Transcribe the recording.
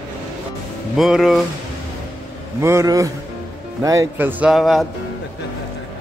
Muru, Muru naik pesawat.